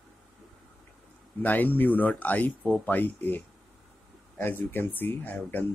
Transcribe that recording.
9 mu naught I 4 pi A. As you can see, I have done.